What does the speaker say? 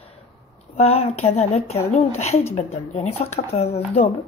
وكذلك اللون تاعها يتبدل، يعني فقط الذوب.